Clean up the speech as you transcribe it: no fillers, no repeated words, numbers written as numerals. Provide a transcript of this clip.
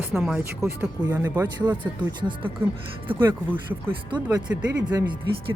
Маєчка, ось таку я не бачила, це точно з такою як вишивкою. 129 замість 200.